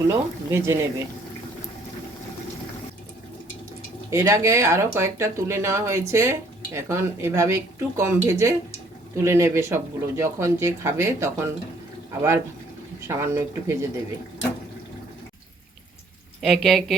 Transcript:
ভেজে নেবে। এর আগে আরও কয়েকটা তুলে নেওয়া হয়েছে। এখন এভাবে একটু কম ভেজে তুলে নেবে সবগুলো। যখন যে খাবে তখন আবার সামান্য একটু ভেজে দেবে। একে একে।